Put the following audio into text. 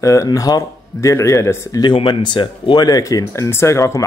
النهار ديال العيالات اللي هما النساء، ولكن النساء راكم.